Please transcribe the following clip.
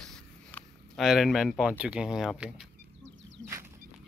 Iron man पहुंच चुके हैं यहाँ पे।